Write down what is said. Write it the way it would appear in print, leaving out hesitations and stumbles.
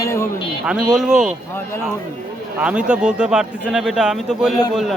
আমি বলবো, আমি তো বলতে পারতেছি না বেটা, আমি তো বললে বললাম।